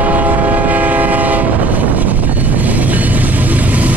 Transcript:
(no speech)